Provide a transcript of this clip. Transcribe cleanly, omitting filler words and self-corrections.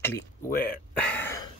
Where.